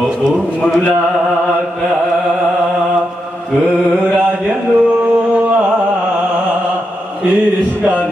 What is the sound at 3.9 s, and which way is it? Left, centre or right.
Mantra, centre.